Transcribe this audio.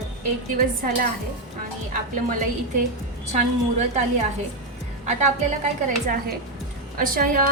एक दिवस झाला आहे आणि आपलं मलाई इथे छान मुरत आली आहे. आता आपल्याला काय करायचं आहे, अशा ह्या